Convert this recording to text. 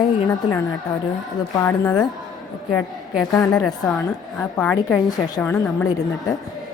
ഈണത്തിലാണ് കേട്ടോ അവർ അത് പാടുന്നത്. കേൾക്കാൻ നല്ല രസമാണ്. ആ പാടിക്കഴിഞ്ഞ ശേഷമാണ് നമ്മളിരുന്നിട്ട്.